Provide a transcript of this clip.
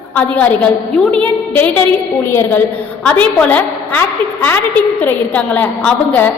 அதிகாரிகள், union territory ஊழியர்கள், அதே போல் ஆடிட்டிங் துறை இருக்காங்களே அவங்க.